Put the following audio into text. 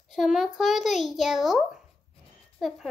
So I'm gonna color the yellow with